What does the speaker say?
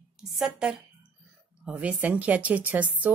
17. હવે સંખ્યા છે 600.